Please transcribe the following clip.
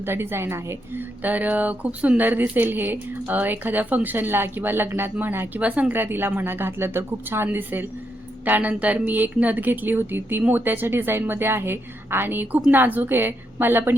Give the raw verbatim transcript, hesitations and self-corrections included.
Design आहे. तर अ, खूप सुंदर दिसेल हे. अ, एखाद्या फंक्शनला किंवा लग्नात म्हणा किंवा संक्रांतीला म्हणा घातलं तर खूप छान दिसेल. त्यानंतर मी एक नथ घेतली होती, ती मोत्याच्या डिझाईनमध्ये आहे आणि खूप नाजूक आहे. मला पण.